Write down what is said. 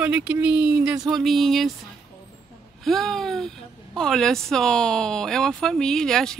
Olha que lindas rolinhas. Ah, olha só, é uma família. Acho que